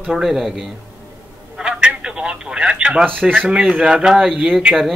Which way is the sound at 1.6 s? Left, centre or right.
Centre.